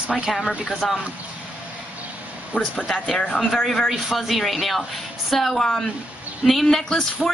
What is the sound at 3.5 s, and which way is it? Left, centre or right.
A woman's voice, centre.